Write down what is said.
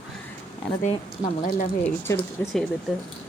ഞാനത് നമ്മളെല്ലാം വേവിച്ചെടുക്കുകയൊക്കെ ചെയ്തിട്ട്.